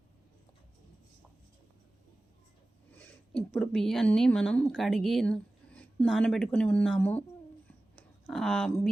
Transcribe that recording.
ఇప్పుడు బియ్యాన్ని మనం కడిగి నానబెట్టుకుని ఉన్నాము. ఆ.